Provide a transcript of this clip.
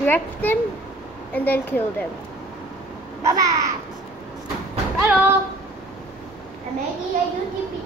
Wreck them and then kill them. Bye-bye. Hello. I'm making a YouTube.